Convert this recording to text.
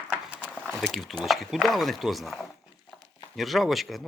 Отакі втулочки. Куди вони, хто знає. Нержавочка, ну.